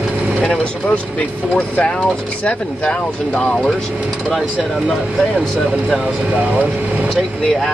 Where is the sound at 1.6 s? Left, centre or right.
Left.